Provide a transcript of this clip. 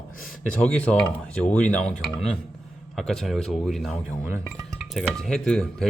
근데 저기서 이제 오일이 나온 경우는, 아까처럼 여기서 오일이 나온 경우는 제가 이제 헤드.